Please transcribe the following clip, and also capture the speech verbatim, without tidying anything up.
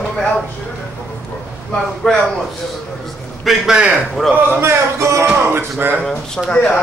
Might as well grab one. Big man. What up, oh, man? What's going on with you, man? Yeah.